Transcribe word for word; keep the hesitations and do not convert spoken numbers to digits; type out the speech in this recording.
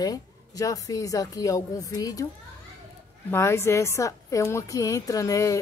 Já fiz aqui algum vídeo, mas essa é uma que entra, né?